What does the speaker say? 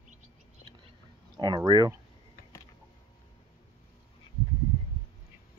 On a reel.